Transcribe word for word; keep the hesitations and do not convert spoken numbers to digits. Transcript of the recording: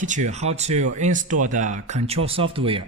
Teach you how to install the control software.